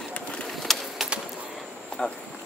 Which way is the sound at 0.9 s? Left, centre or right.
Centre.